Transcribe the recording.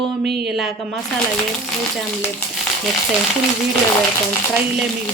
తోమి ఇలాగ masala వేసాములే. Next time full video పెడతాం. ఫ్రైలే మీకు.